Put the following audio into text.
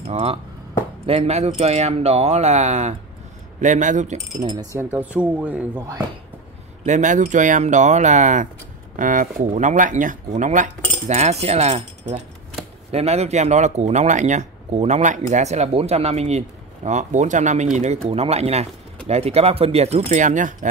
Đó. Lên mã giúp cho em đó là, lên mã giúp cho, cái này là sen cao su vòi. Lên mã giúp cho em đó là củ nóng lạnh nhá, củ nóng lạnh giá sẽ là, lên mã giúp cho em đó là củ nóng lạnh nhá, củ nóng lạnh giá sẽ là 450.000. Đó, 450.000 cho cái củ nóng lạnh như này. Đấy thì các bác phân biệt giúp cho em nhá.